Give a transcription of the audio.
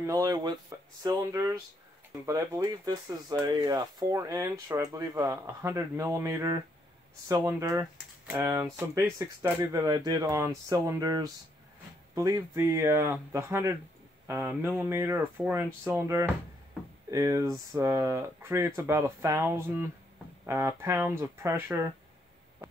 Familiar with cylinders, but I believe this is a 4-inch or I believe a 100 millimeter cylinder. And some basic study that I did on cylinders, I believe the 100 millimeter or 4-inch cylinder is creates about 1,000 pounds of pressure.